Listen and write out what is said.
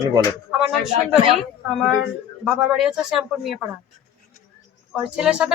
বলেন। আমার নাম সুন্দরী, আমার বাবার বাড়ি হচ্ছে শ্যামপুর মিয়াপাড়া। ওর ছেলের সাথে।